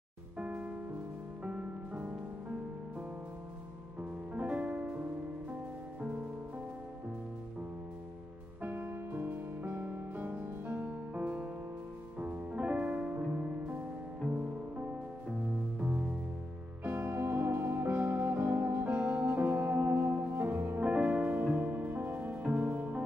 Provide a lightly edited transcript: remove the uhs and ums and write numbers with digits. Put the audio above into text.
(no speech)